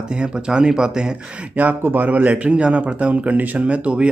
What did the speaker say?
हैं, पचा नहीं पाते हैं, या आपको बार बार लेटरिन जाना पड़ता है उन कंडीशन में, तो भी।